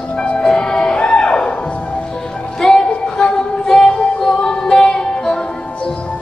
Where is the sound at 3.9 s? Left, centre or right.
Left.